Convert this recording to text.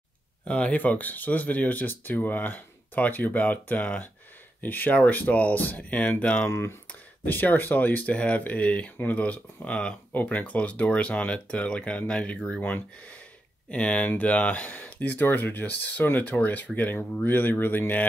Hey folks, so this video is just to talk to you about these shower stalls. And this shower stall used to have one of those open and closed doors on it, like a 90-degree one. And these doors are just so notorious for getting really, really nasty.